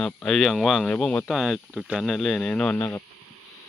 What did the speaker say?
ครับไอเรื่องว่างเดี๋ยวผมก็ใต้ทุกท่านได้เลยแน่นอนนะครับ